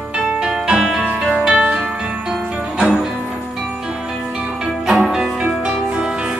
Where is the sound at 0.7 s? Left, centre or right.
Centre.